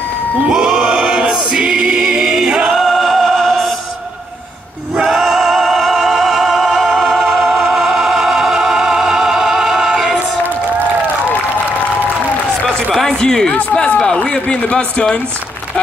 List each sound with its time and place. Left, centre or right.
0.5 s choir: centre
2.7 s music: centre
5.0 s music: centre
13.2 s a sound: centre
13.7 s speech: centre